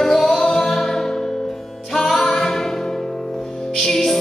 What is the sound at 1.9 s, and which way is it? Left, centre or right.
Music, centre.